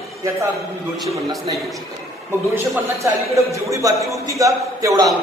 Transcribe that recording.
याचा अर्थ तुम्ही 250 नाही घेऊ शकत. मग 250च्या अलीकडे जेवढी बाकी होती का तेवढा.